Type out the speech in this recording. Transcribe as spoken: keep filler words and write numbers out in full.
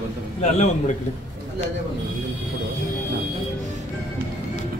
ಇಲ್ಲ, ಅಲ್ಲೇ ಒಂದು ಮಡಕಿಡಿ. ಅಲ್ಲೇ ಅಲ್ಲೇ ಬಂದು.